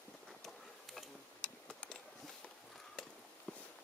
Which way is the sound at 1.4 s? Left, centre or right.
Centre.